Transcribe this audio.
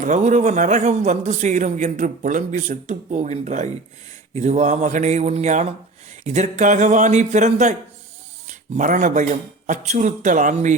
ரௌரவ நரகம் வந்து சேரும் என்று புலம்பி செத்துப் போகின்றாய். இதுவா மகனே உன் ஞானம்? இதற்காகவா நீ பிறந்தாய்? மரண பயம், அச்சுறுத்தல் ஆன்மீக.